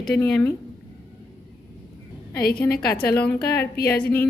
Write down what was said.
কেটে নিই আমি। আর এইখানে কাঁচা লঙ্কা আর পেঁয়াজ নিয়ে।